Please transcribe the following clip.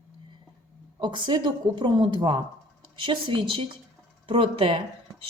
Оксиду купруму 2, що свідчить про те,